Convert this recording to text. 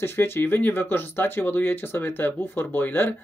Świeci i wy nie wykorzystacie, ładujecie sobie te Buford Boiler.